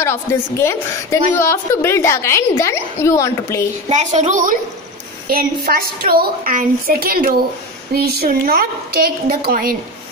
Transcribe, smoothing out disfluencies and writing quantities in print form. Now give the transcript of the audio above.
Of this game, then you have to build again, then you want to play. There's a rule in first row and second row, we should not take the coin.